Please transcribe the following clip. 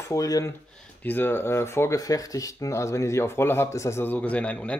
Folien, diese vorgefertigten, also wenn ihr sie auf Rolle habt, ist das ja so gesehen ein